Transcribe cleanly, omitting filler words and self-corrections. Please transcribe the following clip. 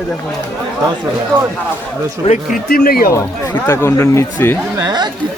কৃত্রিম নাকি আবার? সীতাকুণ্ডের নিচে।